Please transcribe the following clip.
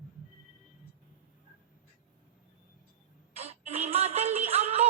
మా తల్లి అమ్మో.